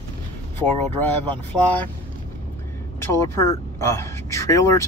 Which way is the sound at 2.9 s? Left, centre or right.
Centre.